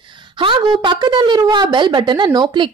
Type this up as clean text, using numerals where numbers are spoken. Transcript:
ಹಾಗೂ ಪಕ್ಕದಲ್ಲಿರುವ bell button ಅನ್ನು ಕ್ಲಿಕ್.